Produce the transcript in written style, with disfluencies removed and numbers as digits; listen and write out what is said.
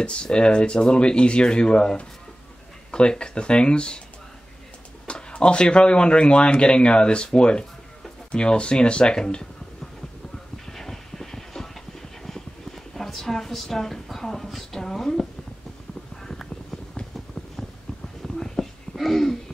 It's a little bit easier to click the things. Also, you're probably wondering why I'm getting this wood. You'll see in a second. That's half a stack of cobblestone.